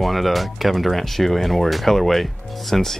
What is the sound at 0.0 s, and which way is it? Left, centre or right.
Speech, centre.